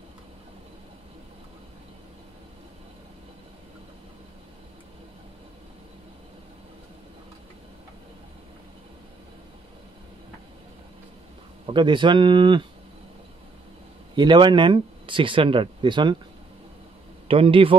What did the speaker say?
Okay, this one 11 and 600. This one 24.